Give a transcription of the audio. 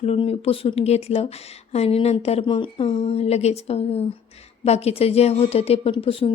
मी पुसून घेतलं आणि नंतर मग लगेच बाकीचं जे होतं ते पण पुसून.